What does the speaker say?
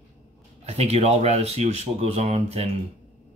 I think you'd all rather see just what goes on than